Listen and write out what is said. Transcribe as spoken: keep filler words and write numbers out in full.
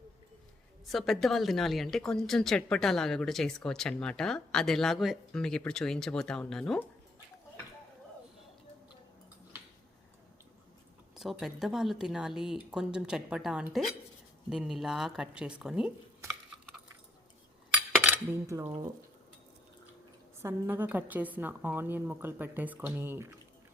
So పెద్దవాళ్ళు తినాలి అంటే కొంచెం చట్పటా లాగా కూడా చేసుకోవచ్చు అనమాట. అది ఎలాగో మీకు ఇప్పుడు చూపించబోతా ఉన్నాను. సో పెద్దవాళ్ళు తినాలి కొంచెం చట్పటా అంటే దీన్ని ఇలా కట్ చేసుకొని దీంట్లో సన్నగా కట్ చేసిన ఆనియన్ ముక్కలు పెట్టేసుకొని.